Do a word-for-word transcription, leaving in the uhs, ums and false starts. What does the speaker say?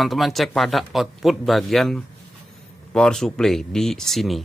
Teman-teman cek pada output bagian power supply di sini.